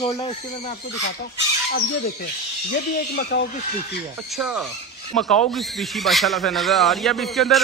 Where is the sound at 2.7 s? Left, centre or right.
Left.